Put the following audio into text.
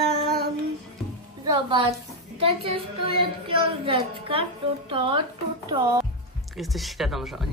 Zobacz, przecież tu jest książeczka, tu to, tu to. Jesteś świadom, że oni